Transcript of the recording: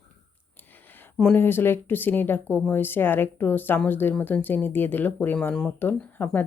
মনে হয়েছিল একটু চিনিটা কম হয়েছে, আর একটু চামচ দুইয়ের মতন চিনি দিয়ে দিল পরিমাণ মতন। আপনার।